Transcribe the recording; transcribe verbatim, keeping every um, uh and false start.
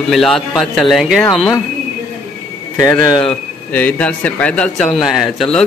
मिलाद पर चलेंगे हम, फिर इधर से पैदल चलना है। चलो।